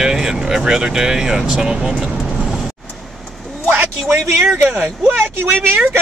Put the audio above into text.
Day and every other day on some of them. And wacky wavy ear guy! Wacky wavy ear guy!